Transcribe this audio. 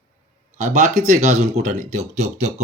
हा बाकीच आहे का अजून कुठं नाही? त्यो त्यो त्यो.